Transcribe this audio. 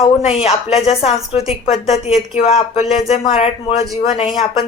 नाही. आपल्या ज्या सांस्कृतिक पद्धती आहेत किंवा आपले जे मराठमोळं जीवन आहे हे आपण.